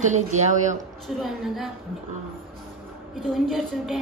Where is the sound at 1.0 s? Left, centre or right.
Centre.